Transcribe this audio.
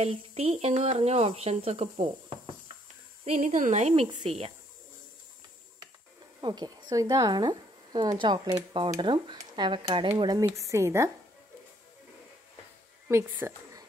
Healthy എന്ന് പറഞ്ഞ ഓപ്ഷൻസൊക്കെ പോവും. ഇതിനി നന്നായി മിക്സ് ചെയ്യാം. ഓക്കെ, സോ ഇതാണ് ചോക്ലേറ്റ് പൗഡറും അവക്കാഡോയും കൂടെ മിക്സ് ചെയ്ത മിക്സ്.